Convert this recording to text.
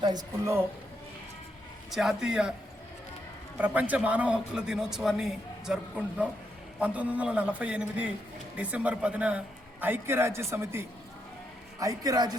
High స్కూల్లో జాతీయ ప్రపంచ మానవ హక్కుల దినోత్సవాన్ని జరుపుకుంటున్నాం. 1948 డిసెంబర్ 10న ఐక్యరాజ్య సమితి.